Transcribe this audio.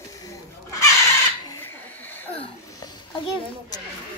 I'll give.